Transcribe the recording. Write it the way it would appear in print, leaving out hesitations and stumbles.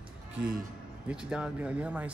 Que a gente dá uma graninha, mas.